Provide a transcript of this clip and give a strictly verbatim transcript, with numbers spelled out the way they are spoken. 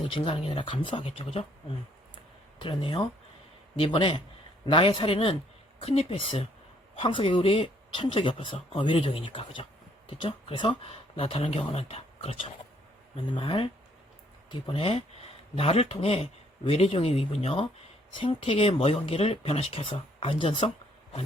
증가하는 게 아니라 감소하겠죠. 그죠? 음. 틀렸네요. 네 번에 나의 사례는 큰입배스 황소개구리 천적이 없어서 어, 외래종이니까. 그죠? 됐죠? 그래서 나타나는 경우가 많다. 그렇죠. 맞는 말. 네 번에 나를 통해 외래종의 유입은요, 생태계 먹이관계를 변화시켜서 안전성.